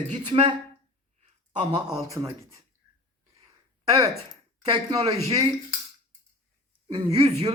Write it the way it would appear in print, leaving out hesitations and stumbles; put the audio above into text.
Gitme ama altına git. Evet, teknoloji 100 yıl.